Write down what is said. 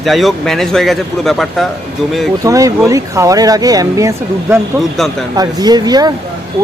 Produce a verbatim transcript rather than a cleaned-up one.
যাই হোক, ম্যানেজ হয়ে গেছে পুরো ব্যাপারটা জমে। প্রথমেই বলি, খাবারের আগে অ্যাম্বিয়েন্স দুর্দান্ত, দুর্দান্ত। আর বিহেভিয়ার।